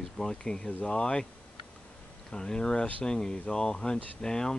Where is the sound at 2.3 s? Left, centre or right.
Centre.